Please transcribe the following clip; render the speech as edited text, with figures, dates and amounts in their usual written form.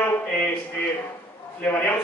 Le variamos.